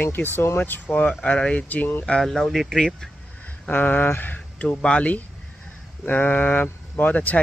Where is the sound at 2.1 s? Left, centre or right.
Centre.